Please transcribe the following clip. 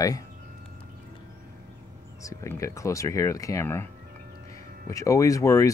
Let's see if I can get closer here to the camera, which always worries